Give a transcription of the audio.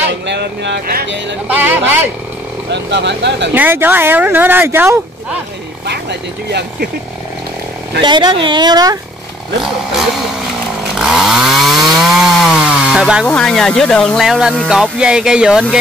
Leo lên cặp dây lên. Ngay chỗ eo đó nữa đây chú. Bán lại cho chú dân. Cây đó nghe eo đó. Rồi ba của Hoa nhờ chú Đường leo lên cột dây cây dừa bên kia.